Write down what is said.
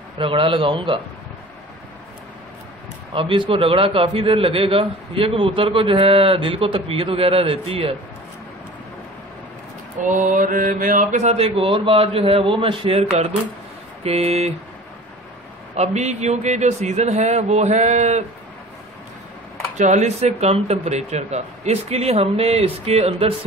रगड़ा लगाऊंगा। अभी इसको रगड़ा काफ़ी देर लगेगा। ये कबूतर को जो है दिल को तकवीत वगैरह देती है। और मैं आपके साथ एक और बात जो है वो मैं शेयर कर दूं कि अभी क्योंकि जो सीज़न है वो है 40 से कम टेम्परेचर का, इसके लिए हमने इसके अंदर।